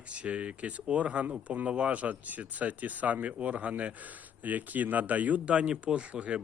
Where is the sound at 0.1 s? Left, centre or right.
Right.